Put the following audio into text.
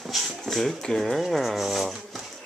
Good girl.